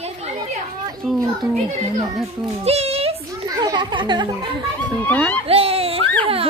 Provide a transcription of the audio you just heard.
Tuh, tuh, monyetnya tuh. Tuh, tuh kan?